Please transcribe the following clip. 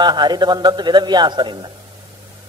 ಹರಿದು ಬಂದದ್ದು ವೇದವ್ಯಾಸರಿಂದ.